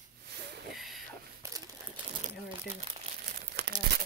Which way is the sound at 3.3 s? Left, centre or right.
Right.